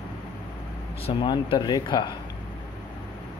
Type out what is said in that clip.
समांतर रेखा।